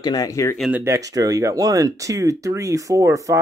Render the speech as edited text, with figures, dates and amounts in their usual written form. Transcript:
Looking at here in the Dextro, you got 1, 2, 3, 4, 5.